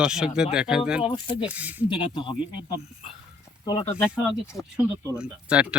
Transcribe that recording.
দর্শকদের দেখাই দেন। অবশ্যই দেখাতে হবে। তোলাটা দেখার আগে কত সুন্দর তোলাটা। চারটা।